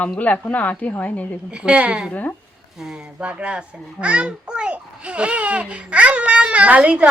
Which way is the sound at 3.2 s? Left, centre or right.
Centre.